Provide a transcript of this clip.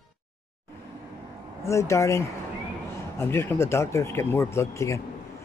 Hello, darling. I'm just going to the doctor's to get more blood taken.